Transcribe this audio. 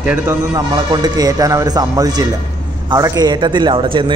മറ്റേടത്തൊന്നും നമ്മളെ കൊണ്ട് കയറ്റാൻ അവർ സമ്മതിച്ചില്ല. അവിടെ കയറ്റത്തില്ല. അവിടെ ചെന്ന്.